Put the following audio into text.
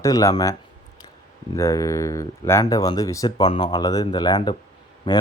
மட்டும் இல்லாமல் இந்த லேண்டை வந்து விசிட் பண்ணணும் அல்லது இந்த லேண்டை.